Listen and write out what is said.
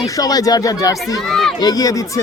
সবাই যার যার জার্সি এগিয়ে দিচ্ছে।